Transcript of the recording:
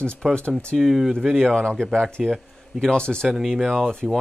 Post them to the video and I'll get back to you. You can also send an email if you want.